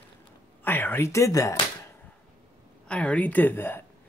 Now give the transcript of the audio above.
I already did that. I already did that.